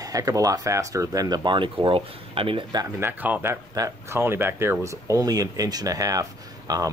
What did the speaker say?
Heck of a lot faster than the Barnicoral. I mean that colony back there was only an inch and a half.